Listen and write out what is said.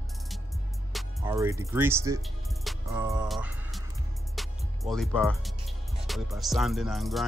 Already degreased it. Whole heap of sanding and grinding.